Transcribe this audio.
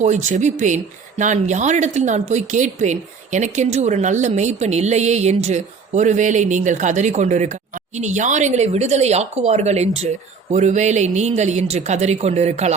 போய் ஜெபிப்பேன்? நான் யாரிடத்தில் நான் போய் கேட்பேன்? எனக்கென்று ஒரு நல்ல மேய்ப்பன் இல்லையே என்று ஒருவேளை நீங்கள் கதறிக்கொண்டிருக்க, இனி யார் எங்களை விடுதலை ஆக்குவார்கள் என்று ஒருவேளை நீங்கள் இன்று கதறிக்கொண்டிருக்கலாம்.